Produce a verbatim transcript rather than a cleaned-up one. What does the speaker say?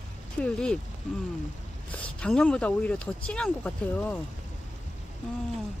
튤립, 음, 작년보다 오히려 더 진한 것 같아요. 음.